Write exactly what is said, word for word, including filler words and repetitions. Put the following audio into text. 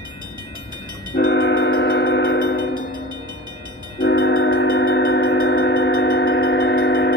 (no speech)